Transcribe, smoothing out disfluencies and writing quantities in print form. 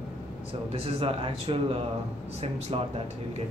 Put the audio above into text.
So this is the actual SIM slot that you'll get.